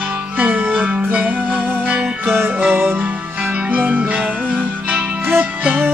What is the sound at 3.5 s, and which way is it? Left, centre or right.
Music, right.